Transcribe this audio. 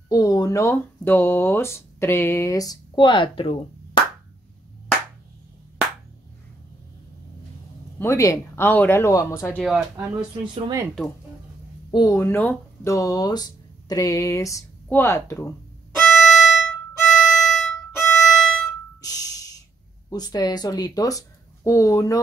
1, 2, 3, 4. Muy bien, ahora lo vamos a llevar a nuestro instrumento. 1, 2, 3, 4. Shh. Ustedes solitos. 1,